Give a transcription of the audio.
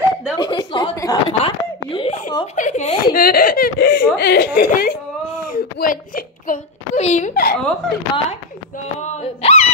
The slot. Are you okay? Oh, What? Cream. Oh my God.